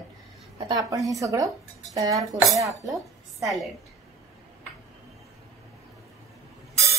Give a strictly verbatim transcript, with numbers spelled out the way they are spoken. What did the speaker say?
आता आपण हे सगळं तयार करूया आपलं सॅलेड.